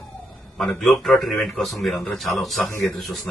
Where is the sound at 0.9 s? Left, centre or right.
Centre.